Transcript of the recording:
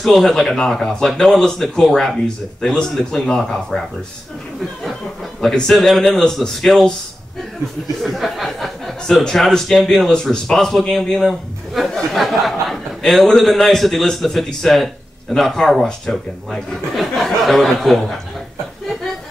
School had like a knockoff. Like no one listened to cool rap music. They listened to clean knockoff rappers. Like instead of Eminem, they listened to Skittles. Instead of Childish Gambino, they listened to Responsible Gambino. And it would have been nice if they listened to 50 Cent and not Car Wash Token. Like, that would have been cool.